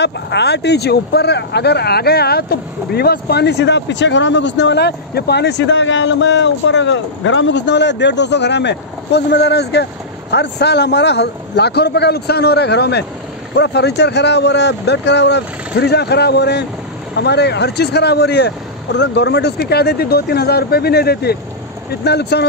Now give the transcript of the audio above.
अब 8 इंच ऊपर अगर आ गया तो रिवर्स पानी सीधा पीछे घरों में घुसने वाला है। ये पानी सीधा गया में ऊपर घरों में घुसने वाला है, 150-200 घरों में। कौन जिम्मेदार है इसके? हर साल हमारा लाखों रुपए का नुकसान हो रहा है घरों में। पूरा फर्नीचर ख़राब हो रहा है, बेड ख़राब हो रहा है, फ्रिजा ख़राब हो रहे हैं, हमारे हर चीज़ ख़राब हो रही है। और गवर्नमेंट उसकी क्या देती, 2-3 हज़ार रुपये भी नहीं देती। इतना नुकसान।